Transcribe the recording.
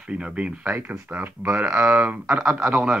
you know, being fake and stuff. But I don't know.